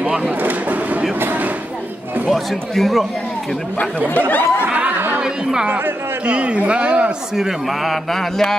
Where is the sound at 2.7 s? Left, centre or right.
Centre.